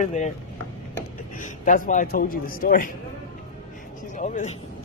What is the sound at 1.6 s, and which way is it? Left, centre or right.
A man's voice, left.